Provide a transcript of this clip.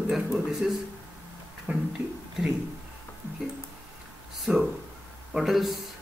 Therefore this is 23. Okay, so what else?